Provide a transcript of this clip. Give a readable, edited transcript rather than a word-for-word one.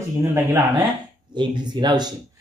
ചെയ്യുന്നുണ്ടെങ്കിലാണ് ABCയുടെ ആവശ്യം.